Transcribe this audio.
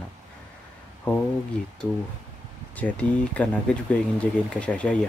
Oh gitu. Jadi Kanaga juga ingin jagain Kak Sasha ya?